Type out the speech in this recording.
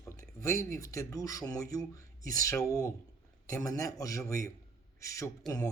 Вивів ти душу мою із Шеолу, ти мене оживив, щоб у